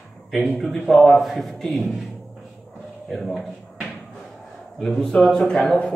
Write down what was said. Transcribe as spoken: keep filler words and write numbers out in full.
Ten to the power fifteen এর মতো। তাহলে বুঝতে পারছো কেন?